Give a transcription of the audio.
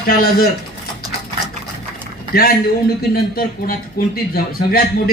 महाराष्ट्राला जर त्या निवडणुकीनंतर कोणती सगळ्यात मोठी.